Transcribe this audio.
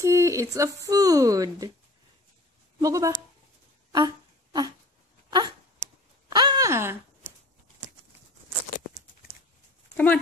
It's a food. 먹어봐. 아, 아, 아, 아. Come on.